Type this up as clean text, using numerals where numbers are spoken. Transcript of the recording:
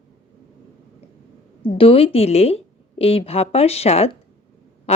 দই দিলে এই ভাপার স্বাদ।